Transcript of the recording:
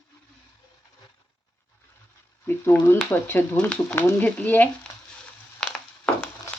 मी तोडून स्वच्छ धुवून सुकवून घेतली आहे.